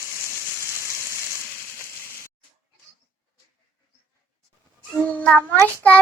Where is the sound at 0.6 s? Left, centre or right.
Right.